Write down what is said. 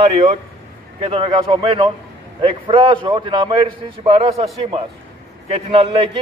Marriott και των εργαζομένων, εκφράζω την αμέριστη συμπαράστασή μας και την αλληλεγγύη.